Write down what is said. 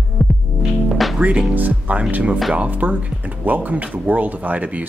Greetings, I'm Tim of Govberg, and welcome to the world of IWC.